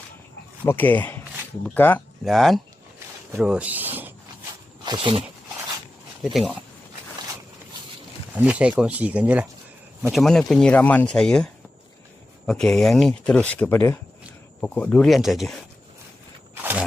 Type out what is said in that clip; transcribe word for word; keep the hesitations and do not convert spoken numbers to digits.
Okey, buka dan terus ke sini. Kita tengok. Ini saya kongsikan je lah macam mana penyiraman saya. Okey, yang ni terus kepada pokok durian saja.